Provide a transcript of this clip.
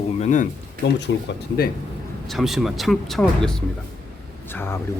보면은 너무 좋을 것 같은데 잠시만 참아 보겠습니다. 자, 그리고.